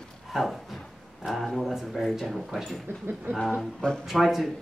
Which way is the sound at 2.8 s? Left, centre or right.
Right.